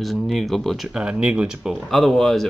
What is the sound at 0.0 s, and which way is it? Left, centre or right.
Speech, centre.